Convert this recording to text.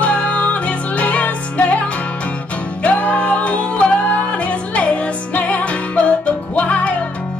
One is listening, no one is listening but the choir.